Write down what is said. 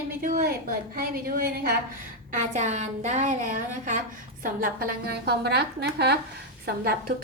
ไปด้วย เปิดไพ่ไปด้วยนะคะ อาจารย์ได้แล้วนะคะสำหรับพลังงานความรักนะคะสำหรับทุก